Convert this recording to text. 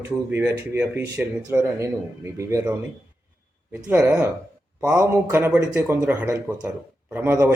To BVR TV official. మిత్రులారా, నేను మీ BVR రావుని. మిత్రులారా, పాము కనబడితే కొందరు హడలిపోతారు. ప్రమాదవ.